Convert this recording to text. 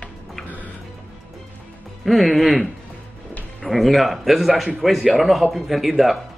Yeah, this is actually crazy. I don't know how people can eat that.